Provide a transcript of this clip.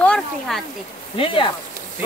Fíjate. Lilia.